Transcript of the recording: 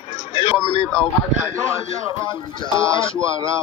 Community Taofeek Adéwálé Ìgbòlùjà Aṣọ.